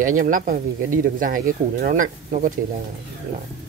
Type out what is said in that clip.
Anh em lắp vì cái đi đường dài cái củ này nó nặng, nó có thể là.